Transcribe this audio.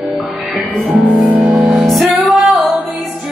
Through all these